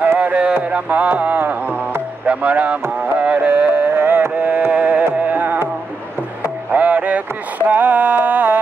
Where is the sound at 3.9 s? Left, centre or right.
Right.